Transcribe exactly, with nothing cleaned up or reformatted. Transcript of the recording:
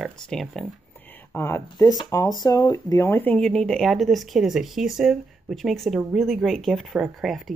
Stampin'. Uh, this also, the only thing you'd need to add to this kit is adhesive, which makes it a really great gift for a crafty.